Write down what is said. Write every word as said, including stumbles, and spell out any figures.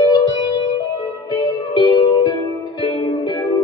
(no speech)